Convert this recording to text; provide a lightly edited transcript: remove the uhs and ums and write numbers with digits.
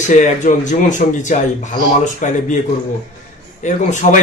সে একজন জীবনসঙ্গী চাই, ভালো মানুষ পাইলে বিয়ে করব, এরকম সবাই।